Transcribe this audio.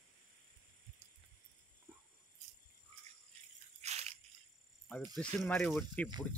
அது பிசுன்னு மாதிரி ஒட்டி பிடிச்சி.